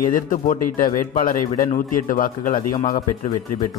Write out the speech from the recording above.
எதிர்த்து போட்டியிட்ட வேட்பாளரை விட 108 வாக்குகள் அதிகமாக பெற்று வெற்றி பெற்றுள்ளார்.